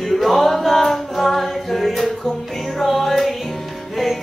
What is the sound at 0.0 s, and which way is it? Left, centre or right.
Music, centre.